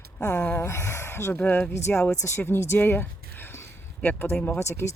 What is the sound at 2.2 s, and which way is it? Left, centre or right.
Speech, left.